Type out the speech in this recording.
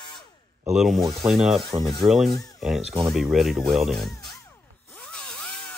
A little more cleanup from the drilling, and it's going to be ready to weld in.